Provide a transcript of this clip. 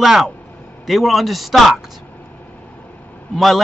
Out. They were understocked. My